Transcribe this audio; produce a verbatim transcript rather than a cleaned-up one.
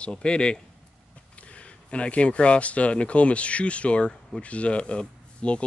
So payday. And I came across the Nokomis Shoe Store, which is a, a local